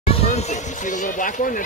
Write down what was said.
Turns it. You see the little black one?